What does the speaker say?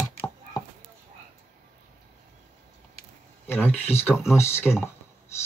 You know, she's got nice skin.